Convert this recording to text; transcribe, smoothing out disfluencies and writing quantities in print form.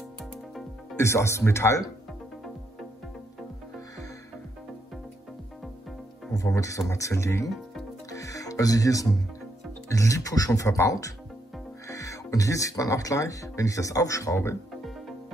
Ist aus Metall. Wo wollen wir das nochmal zerlegen? Also hier ist ein Lipo schon verbaut. Und hier sieht man auch gleich, wenn ich das aufschraube,